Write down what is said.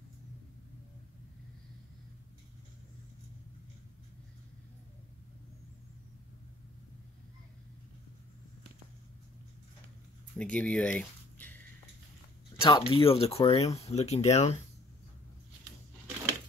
I'm going to give you a top view of the aquarium looking down.